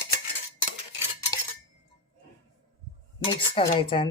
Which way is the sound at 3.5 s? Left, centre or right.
Centre.